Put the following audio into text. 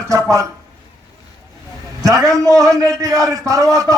చెప్పాలి. జగన్మోహన్ రెడ్డి గారి తర్వాత.